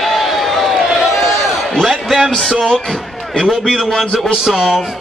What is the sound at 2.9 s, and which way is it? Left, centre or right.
A man's voice, centre.